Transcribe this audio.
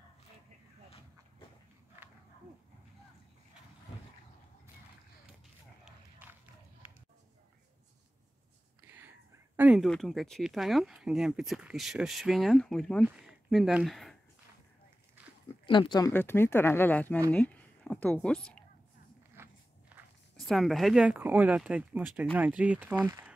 Elindultunk egy sétányon, egy ilyen picike kis ösvényen, úgymond. Minden, nem tudom, 5 méteren le lehet menni a tóhoz. Szembe hegyek, oldalt most egy nagy rét van.